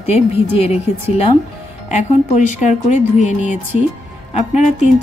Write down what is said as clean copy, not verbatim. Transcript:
ভিজিয়ে রেখেছিলাম, এখন পরিষ্কার করে ধুয়ে নিয়েছি। আপনারা 3